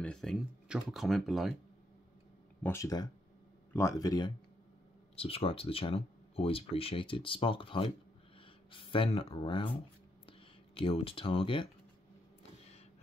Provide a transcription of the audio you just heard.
Anything, drop a comment below whilst you're there. Like the video, subscribe to the channel, always appreciated. Spark of Hope, Fenn Rau, Guild Target.